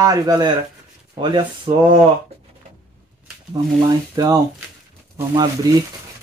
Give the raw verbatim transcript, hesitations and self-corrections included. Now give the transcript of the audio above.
Galera. Olha só. Vamos lá então. Vamos abrir.